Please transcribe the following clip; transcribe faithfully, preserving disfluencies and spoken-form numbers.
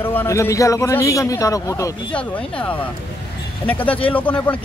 એટલે બીજા લોકોને નહીં ગમ્યું તારો ફોટો? બીજા જ હોય ને આવા, અને કદાચ એ લોકોને પણ.